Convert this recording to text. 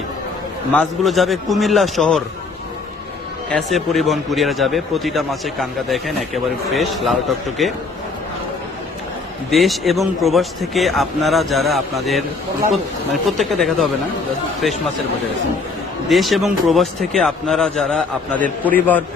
মাছগুলো যাবে কুমিল্লা শহর, এসএ পরিবহন কুরিয়ারে যাবে। প্রতিটা মাছের কানকা দেখেন একেবারে ফ্রেশ, লাল টকটকে। দেশ এবং প্রবাস থেকে আপনারা যারা আপনাদের মানে প্রত্যেকটা দেখাতে হবে না, ফ্রেশ মাছের বোঝা গেছে। দেশ এবং প্রবাস থেকে আপনারা যারা আপনাদের পরিবার।